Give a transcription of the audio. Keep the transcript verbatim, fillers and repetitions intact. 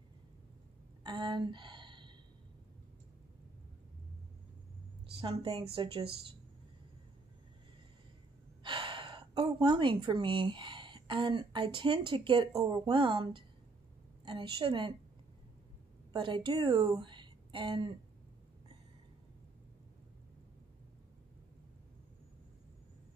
And some things are just overwhelming for me. And I tend to get overwhelmed, and I shouldn't, but I do. And